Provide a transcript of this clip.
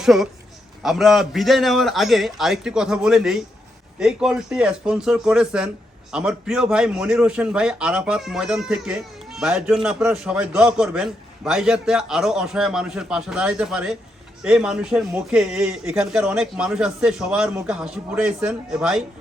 দর্শক, আমরা বিদায় নেওয়ার আগে আরেকটি কথা বলে নেই। এই কলটি স্পন্সর করেছেন আমার প্রিয় ভাই মনির হোসেন ভাই আরাফাত ময়দান থেকে। ভাইয়ের জন্য আপনারা সবাই দোয়া করবেন, ভাই যাতে আরও অসহায় মানুষের পাশে দাঁড়াইতে পারে। এই মানুষের মুখে, এখানকার অনেক মানুষ আসছে, সবার মুখে হাসি ফুটিয়েছেন এ ভাই।